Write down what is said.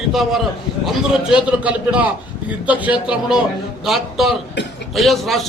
మిగతా వారు అందరూ చేతులు కలిపిన యుద్ధ క్షేత్రంలో డాక్టర్ వైఎస్ రాజశేఖర.